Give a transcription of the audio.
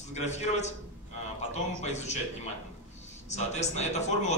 Сфотографировать, потом поизучать внимательно. Соответственно, эта формула.